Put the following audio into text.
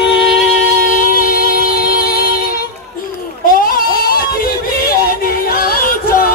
Ó di bí ènìyàn ń tọ́.